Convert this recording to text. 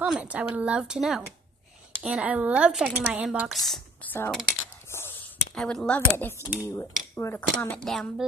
Comments. I would love to know. And I love checking my inbox, so I would love it if you wrote a comment down below.